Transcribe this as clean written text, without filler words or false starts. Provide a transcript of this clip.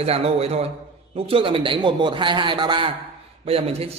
Dàn lô ấy thôi. Lúc trước là mình đánh 112233. Bây giờ mình sẽ.